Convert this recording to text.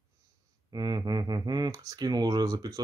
Скинул уже за 500.